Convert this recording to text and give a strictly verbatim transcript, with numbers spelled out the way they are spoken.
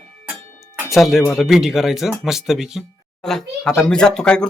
चाललंय बा आता भेंडी करायचं मस्तपैकी. चला, आता मी जातो, काय करतो.